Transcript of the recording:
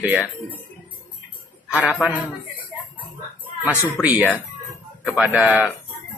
Ya. Harapan Mas Supri ya kepada